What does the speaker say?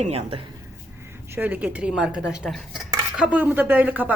Yandı. Şöyle getireyim arkadaşlar. Kabağımı da böyle kabak.